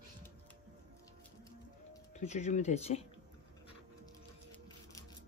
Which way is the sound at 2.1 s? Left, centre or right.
Left.